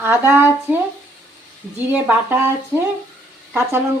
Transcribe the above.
আদা আছে, জিরে বাটা আছে, কাঁচা লঙ্কা।